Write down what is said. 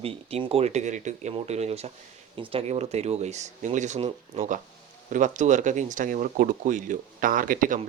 Team code ഇട്ട് കയറിയിട്ട് amount വരുമെന്ന് ചോദിച്ചാൽ ഇൻസ്റ്റാ ഗെയിമർ തരുമോ ഗൈസ്? നിങ്ങൾ ജസ്റ്റ് ഒന്ന് നോക്കാം. ഒരു 10 പേർക്കൊക്കെ ഇൻസ്റ്റാ ഗെയിമർ കൊടുക്കുകയോ ഇല്ലയോ? Target complete.